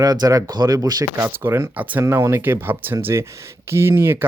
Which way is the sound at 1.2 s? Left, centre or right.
Right.